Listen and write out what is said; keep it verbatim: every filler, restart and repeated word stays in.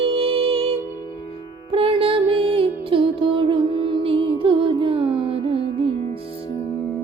പ്രണമിച്ചു തൊഴുന്നിതു ഞാനനിശം.